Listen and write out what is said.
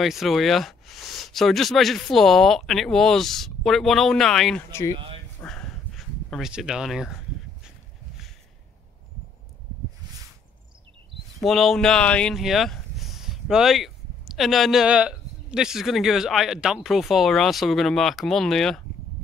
Way through here. So we just measured floor and it was, what, it 109? Gee, I wrote it down here. 109, yeah. Right, and then this is going to give us a damp proof all around, so we're going to mark them on there.